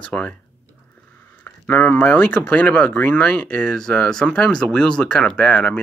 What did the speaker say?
That's why. Now, my only complaint about Greenlight is sometimes the wheels look kind of bad. I mean,